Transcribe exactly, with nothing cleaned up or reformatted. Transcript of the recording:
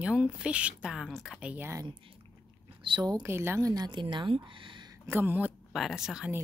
Inyong fish tank. Ayan. So, kailangan natin ng gamot para sa kanila.